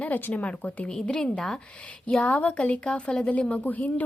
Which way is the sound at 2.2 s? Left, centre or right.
Left.